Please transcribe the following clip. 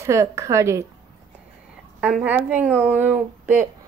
To cut it. I'm having a little bit